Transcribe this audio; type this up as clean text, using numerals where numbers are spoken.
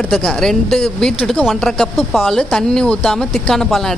எடுத்துக்கேன். 2 பீட்ரூட்டுக்கு 1.5 cup பால், தண்ணி ஊற்றாமல் திக்கான பால் நான்.